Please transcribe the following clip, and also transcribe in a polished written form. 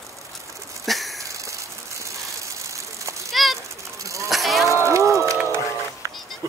끝!